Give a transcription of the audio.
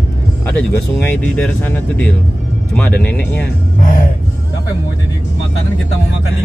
Ada juga sungai di daerah sana tuh, Dil. Cuma ada neneknya. Siapa yang mau jadi makanan, kita mau makan.